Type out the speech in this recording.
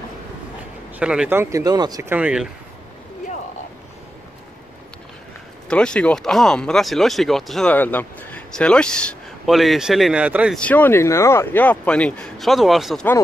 Seal oli Dunkin Donutsid ka müügil. Jaa. Lossi kohta, ahaa, ma tahtsin lossi kohta seda öelda. See loss oli selline traditsiooniline Jaapani sadu aastat vanu.